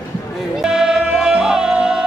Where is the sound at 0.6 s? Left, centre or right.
Centre.